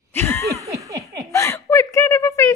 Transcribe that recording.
What kind of a face?